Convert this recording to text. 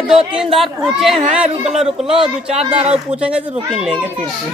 दो तीन दार पूछे हैं, रुक लो रुक लो, दो चार दार और पूछेंगे तो रुक लेंगे फिर से।